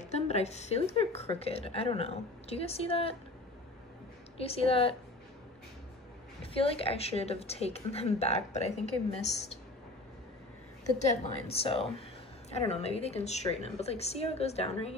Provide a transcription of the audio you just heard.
Them, but I feel like they're crooked. I don't know. Do you guys see that? Do you see that? I feel like I should have taken them back, but I think I missed the deadline, so I don't know, maybe they can straighten them, but like, see how it goes down right